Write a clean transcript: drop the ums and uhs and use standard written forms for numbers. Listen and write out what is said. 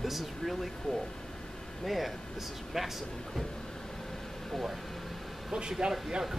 This is really cool. Man, this is massively cool. Boy, folks, you gotta come.